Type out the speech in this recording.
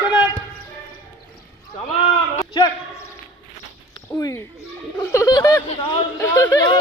Kömek. Tamam. Çek. Uy. Daha hızlı, daha hızlı, daha hızlı.